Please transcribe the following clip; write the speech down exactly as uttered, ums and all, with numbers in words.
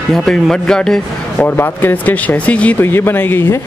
यहाँ पे भी मड गार्ड है। और बात करें इसके शैसी की तो ये बनाई गई है।